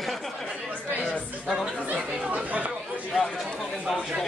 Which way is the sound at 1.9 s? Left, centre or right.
Right.